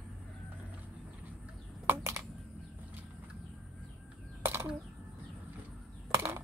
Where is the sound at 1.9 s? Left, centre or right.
Right.